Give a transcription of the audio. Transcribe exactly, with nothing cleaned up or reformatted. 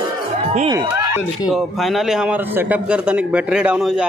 हम्म तो फाइनली हमारा सेटअप कर तनिक बैटरी डाउन हो जाए।